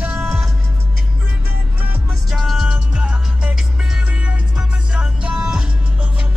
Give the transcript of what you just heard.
Revenge make me stronger. Experience make me stronger.